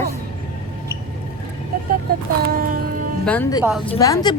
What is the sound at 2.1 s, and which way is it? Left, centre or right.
Speech, right.